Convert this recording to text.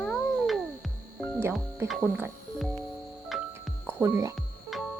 เดี๋ยวไปคนก่อน คนแหละ